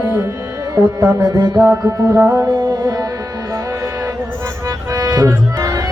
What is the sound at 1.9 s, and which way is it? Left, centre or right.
Music, right.